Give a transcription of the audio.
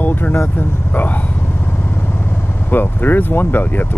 Or nothing. Oh. Well, there is one belt you have to